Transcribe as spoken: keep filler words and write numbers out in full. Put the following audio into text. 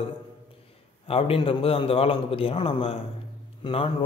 அப்படின்றபோது அந்த வாலை வந்து பார்த்திங்கன்னா நம்ம நான்.